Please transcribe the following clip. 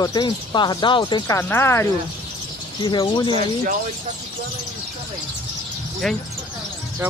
Tem pardal, tem canário, que reúne aí. O cardeal, ele tá ficando aí também. É.